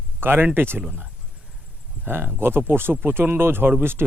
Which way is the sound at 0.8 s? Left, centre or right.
Right.